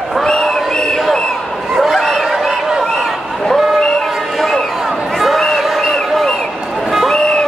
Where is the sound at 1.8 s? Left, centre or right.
Centre.